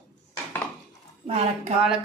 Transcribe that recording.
வாழைக்காய்.